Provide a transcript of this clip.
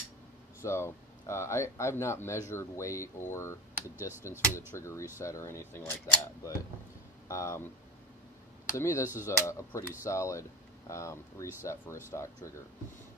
So I've not measured weight or the distance for the trigger reset or anything like that, but to me this is a pretty solid reset for a stock trigger.